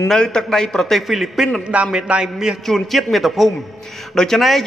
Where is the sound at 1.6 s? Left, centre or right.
Right.